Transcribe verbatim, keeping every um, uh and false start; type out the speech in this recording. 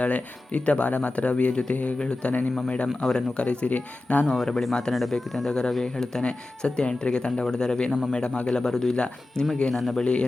ಇತ್ತ ಬಾಲ ಮಾತ್ರ ರವಿಯ ಜೊತೆ ಹೇಳುತ್ತಾನೆ, ನಿಮ್ಮ ಮೇಡಮ್ ಅವರನ್ನು ಕರೆಸಿರಿ, ನಾನು ಅವರ ಬಳಿ ಮಾತನಾಡಬೇಕಿತ್ತು ಅಂದಾಗ ರವಿ ಹೇಳುತ್ತಾನೆ, ಸತ್ಯ ಎಂಟ್ರಿಗೆ ತಂಡ ಹೊಡೆದ ರವಿ, ನಮ್ಮ ಮೇಡಮ್ ಹಾಗೆಲ್ಲ ಬರುವುದಿಲ್ಲ, ನಿಮಗೆ ನನ್ನ ಬಳಿ.